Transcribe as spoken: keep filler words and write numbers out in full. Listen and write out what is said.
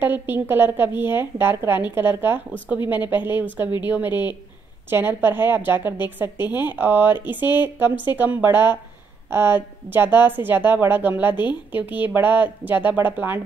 Pink colour का भी है, डार्क रानी कलर का, उसको भी मैंने पहले उसका वीडियो मेरे चैनल पर है, आप जाकर देख सकते हैं। और इसे कम से कम बड़ा, ज़्यादा से ज़्यादा बड़ा गमला दें, क्योंकि ये बड़ा ज़्यादा बड़ा प्लांट।